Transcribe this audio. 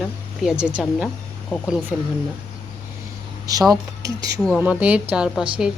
পেঁয়াজের চামড়া কখনো ফেলবেন না। সব কিছু আমাদের চারপাশের।